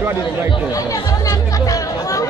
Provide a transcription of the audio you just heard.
Microphone.